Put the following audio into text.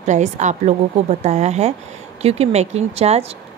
Price आप लोगों को बताया है, क्योंकि मेकिंग चार्ज।